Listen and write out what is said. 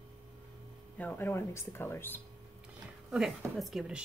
No, I don't want to mix the colors. Okay, let's give it a shot.